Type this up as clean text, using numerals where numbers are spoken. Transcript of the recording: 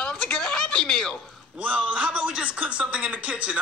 To get a Happy Meal. Well, how about we just cook something in the kitchen?